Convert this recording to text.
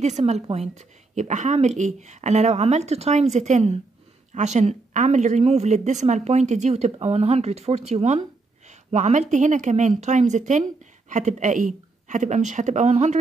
Decimal point. يبقى هعمل إيه؟ أنا لو عملت times 10 عشان اعمل ريموف لل decimal point دي وتبقى 141، وعملت هنا كمان times 10، هتبقى إيه؟ هتبقى مش هتبقى.